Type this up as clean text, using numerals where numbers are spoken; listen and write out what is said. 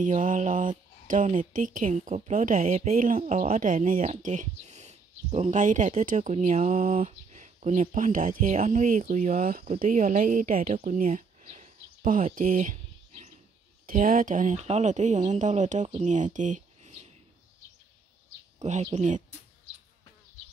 Giờ là cho này tí kèm có lâu đại bé lần ở ở đại này vậy chị cũng cái đại tôi cho của nhà bòn đại chị ăn nuôi của giờ của tôi giờ lấy đại cho của nhà bỏ chị thế cho này lo là tôi dùng đâu là cho của nhà chị của hai của nhà.